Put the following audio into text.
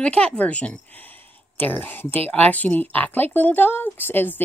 The cat version. They actually act like little dogs as